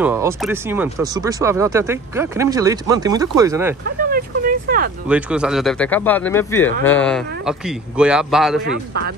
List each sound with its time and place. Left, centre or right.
0.0 s speech: centre
4.1 s speech: right
5.0 s speech: centre
8.7 s speech: right